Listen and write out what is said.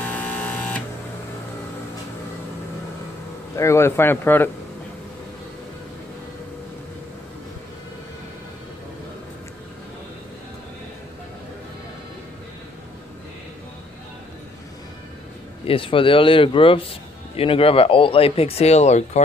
There you go, the final product. It's for the little grooves. You can grab an old apex seal or car.